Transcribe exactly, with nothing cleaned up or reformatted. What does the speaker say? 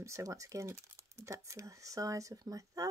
So once again, that's the size of my thumb.